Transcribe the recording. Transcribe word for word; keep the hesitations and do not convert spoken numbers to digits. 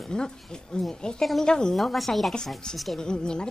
No, este domingo no vas a ir a casa. Si es que mi madre.